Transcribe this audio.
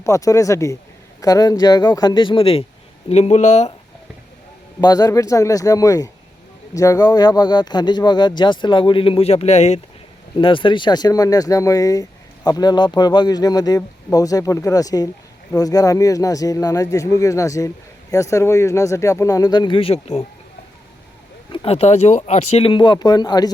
पाचोऱ्यासाठी, कारण जळगाव खानदेशमध्ये लिंबूला बाजारपेठ चांगली असल्यामुळे जळगाव ह्या भागात, खानदेश भागात जास्त लागवडी लिंबूची आपल्या आहेत. नर्सरी शासन मान्य असल्यामुळे आपल्याला फळबाग योजनेमध्ये भाऊसाहेब फंडकर असेल, रोजगार हमी योजना असेल, नानाजी देशमुख योजना असेल, या सर्व योजनांसाठी आपण अनुदान घेऊ शकतो. आता जो 800 लिंबू आपण 2.5.